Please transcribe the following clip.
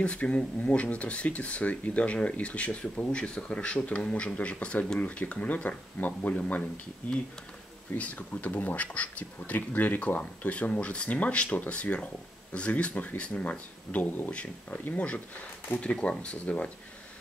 Принципе, мы можем завтра встретиться, и даже если сейчас все получится хорошо, то мы можем даже поставить более легкий аккумулятор, более маленький, и повесить какую-то бумажку, чтобы, типа, вот для рекламы. То есть он может снимать что-то сверху, зависнув и снимать долго очень, и может какую-то рекламу создавать.